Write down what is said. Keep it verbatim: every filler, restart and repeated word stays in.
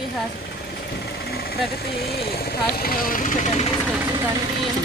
Has- ప్రగతి హాస్టల్లో వదిలిపెట్టాను తీసుకొచ్చి దానికి.